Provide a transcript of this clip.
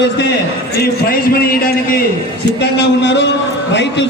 వస్తే ఈ prize money ఇవ్వడానికి సిద్ధంగా ఉన్నారు. రైతు.